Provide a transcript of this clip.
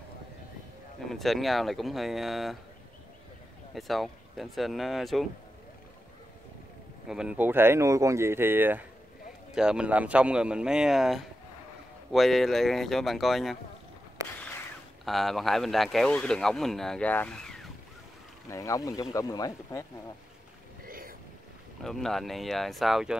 Mình sên ngao này cũng hơi sâu, cho anh sên nó xuống. Rồi mình phụ thể nuôi con gì thì chờ mình làm xong rồi mình mới quay lại cho các bạn coi nha. Bạn Hải mình đang kéo cái đường ống mình ra này, ống mình chống cỡ mười mấy chục mét này. Ống nền này sao cho.